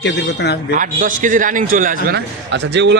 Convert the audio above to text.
কেজির মতন আসবে। 8-10 কেজি রানিং চলে আসবে না? আচ্ছা, যে।